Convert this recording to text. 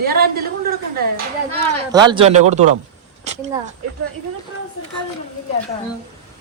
റെന്റില് കൊണ്ടുകൊടുക്കണ്ടേ? അത് അൽജോന്റെ കൊടുത്തുവിടാം. ഇപ്പൊ ഇതിന് ട്രൗസർ കഴുകുന്നില്ല കേട്ടോ.